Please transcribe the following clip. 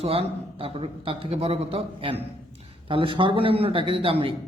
1, তারপর তার থেকে বড় কত? এন। তাহলে সর্বনিম্নটাকে যদি আমি